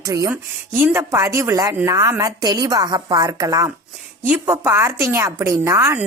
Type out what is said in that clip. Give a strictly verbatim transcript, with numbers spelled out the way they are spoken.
பற்றியும் இந்த பதிவுல நாம தெளிவாக பார்க்கலாம். இப்போ பார்த்தீங்க அப்படின்னா.